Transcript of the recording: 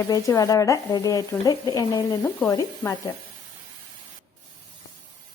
Cabbage വട ഇവിടെ ready ആയിട്ടുണ്ട്. ഇത് എണ്ണയിൽ നിന്നും കോരി മാറ്റാം.